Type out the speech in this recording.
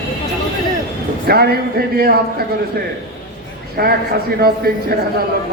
গাড়ি উঠে দিয়ে হত্যা করেছে। শেখ হাসিনা 3-4 হাজার লোক।